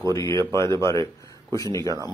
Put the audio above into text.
خوری ہے، آپاں ایہدے بارے کجھ نہیں کہنا۔